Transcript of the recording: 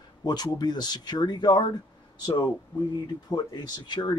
which will be the security guard. So we need to put a security